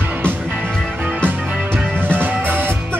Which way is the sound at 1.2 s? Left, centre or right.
Right.